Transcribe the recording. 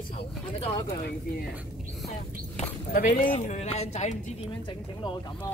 係咪得我一個有影先嘅？係啊。咪俾呢條靚仔唔知點樣整整到我咁咯。